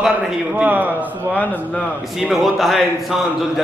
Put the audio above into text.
नहीं होती। सुभान अल्लाह। इसी में होता है इंसान।